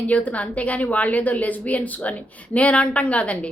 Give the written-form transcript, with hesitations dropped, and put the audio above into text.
చెబుతున్నా. అంతేగాని వాళ్ళేదో లెస్బియన్స్ అని నేను అంటాం కాదండి.